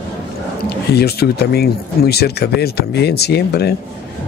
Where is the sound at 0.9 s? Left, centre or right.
Left.